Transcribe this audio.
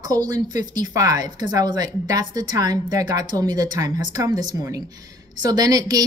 :55, because I was like, that's the time that God told me the time has come this morning. So then it gave